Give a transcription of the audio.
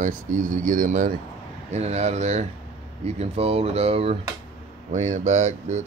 Nice, easy to get in and out of there. You can fold it over, lean it back, do it.